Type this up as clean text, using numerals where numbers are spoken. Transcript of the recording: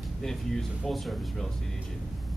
than if you use a full service real estate agent.